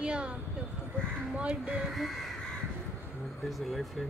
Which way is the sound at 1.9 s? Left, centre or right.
Centre.